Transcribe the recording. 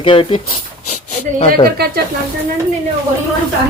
పెట్టి. అయితే నీ దగ్గరకు వచ్చి అట్లా అంటానంటే నిన్ను.